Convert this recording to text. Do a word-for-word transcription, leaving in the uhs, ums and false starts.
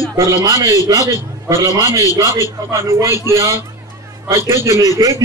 Barlaman e jwake barlaman e jwake taban wa kia pa ke jene ke.